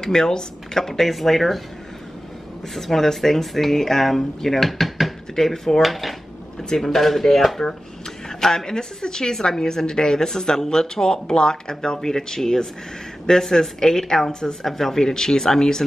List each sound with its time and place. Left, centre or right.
0.0 s speech: centre
2.7 s speech: centre
5.3 s speech: centre
5.8 s a woman's voice: centre